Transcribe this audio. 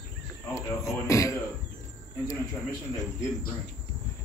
Oh, and it had a engine and transmission that we didn't bring.